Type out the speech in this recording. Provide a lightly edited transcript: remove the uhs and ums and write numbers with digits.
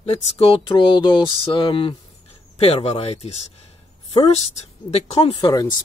Let's go through all those pear varieties. First, the Conference.